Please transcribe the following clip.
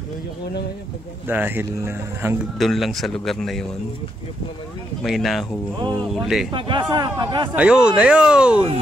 Dahil doon lang sa lugar na yun may nahuhuli. Pag-asa, pag-asa. Ayun, ayun!